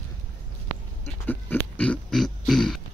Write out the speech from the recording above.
(no speech)